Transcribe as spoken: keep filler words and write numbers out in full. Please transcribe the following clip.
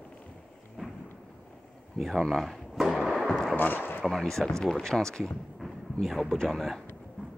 Michał na Roman, Roman, Roman Lisak z Lwówek Śląski, Michał Bodziony.